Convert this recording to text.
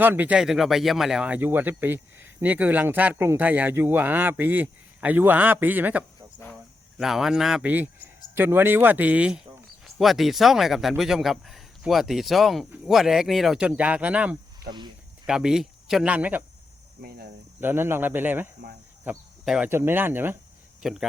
ต้นพิชัยถึงเราไปเยี่ยมมาแล้วอายุว่า10 ปี นี่คือลังซาดกรุงไทยอายุว่า5 ปี อายุว่า5 ปีใช่ไหมครับ ลาวัน5 ปี จนวันนี้ว่าตีซ่องเลยครับท่านผู้ชมครับว่าตีซ่องว่าแรกนี้เราจนจากนะน้ำ กระบี่ กระบี่จนนั่นไหมครับ ไม่เลย ตอนนั้นลองได้ไปเลยไหม ไม่ ครับแต่ว่าจนไม่นั่นใช่ไหมจนก